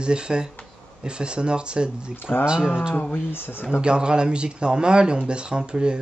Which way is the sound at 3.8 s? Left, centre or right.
Centre.